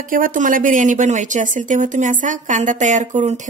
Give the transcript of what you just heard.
केव्हा तुम्हाला बिर्याणी बनवायची असेल तेव्हा तुम्ही असा कांदा तयार करून ठेवा.